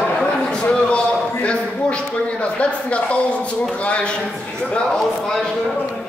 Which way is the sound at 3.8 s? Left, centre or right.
Centre.